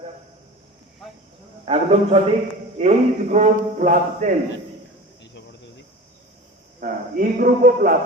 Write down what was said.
একদম সঠিক। H group +10, হ্যাঁ, ই গ্রুপও প্লাস।